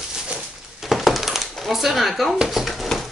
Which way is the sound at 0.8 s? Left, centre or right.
Centre.